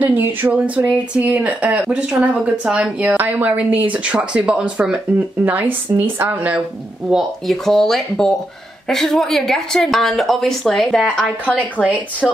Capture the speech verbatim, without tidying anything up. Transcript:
Neutral in twenty eighteen. Uh, we're just trying to have a good time, yeah. I am wearing these tracksuit bottoms from Nice, Nice, I don't know what you call it, but this is what you're getting. And obviously they're iconically